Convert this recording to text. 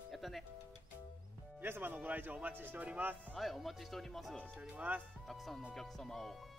やったね。皆様のご来場お待ちしております。はい、お待ちしております。お待ちしております。たくさんのお客様を。